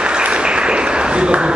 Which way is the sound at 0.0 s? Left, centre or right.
Right.